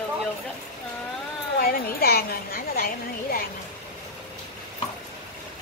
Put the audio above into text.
Vô đó. Quay nó nghỉ đàn rồi, nãy nó đàn nó nghỉ đàn rồi.